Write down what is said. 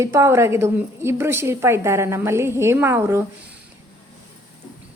ಶಿಲ್ಪ ಅವರಾಗಿದ್ದು, ಇಬ್ಬರು ಶಿಲ್ಪ ಇದ್ದಾರೆ ನಮ್ಮಲ್ಲಿ. ಹೇಮಾ ಅವರು.